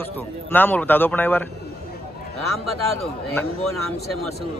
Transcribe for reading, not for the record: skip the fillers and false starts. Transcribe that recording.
दोस्तों नाम और बता दो अपना एक बार। नाम बता दो, रेम्बो नाम से मशहूर।